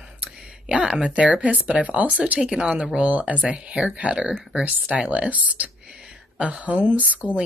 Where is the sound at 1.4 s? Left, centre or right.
Right.